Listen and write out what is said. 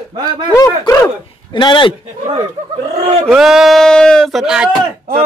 Ini, ini. Sat ach.